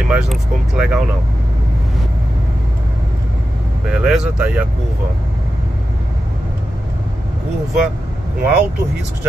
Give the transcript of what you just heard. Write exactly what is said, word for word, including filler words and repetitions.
A imagem não ficou muito legal não. Beleza? Tá aí a curva. Curva com alto risco de